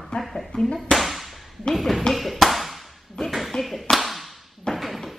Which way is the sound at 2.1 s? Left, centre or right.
Centre.